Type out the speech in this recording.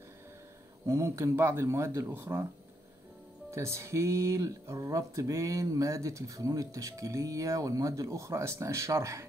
وممكن بعض المواد الأخرى. تسهيل الربط بين مادة الفنون التشكيلية والمواد الأخرى أثناء الشرح.